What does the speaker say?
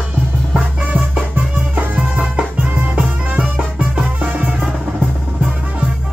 (no speech)